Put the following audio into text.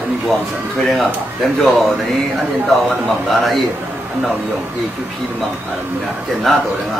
Ni kawa masat nhtoi rai nga, dai majaw, dai ni anhte nta wa lamang la na i, anau ni yawng e kyu hpyi lamang hpa lam ni na, aten na taw rai nga.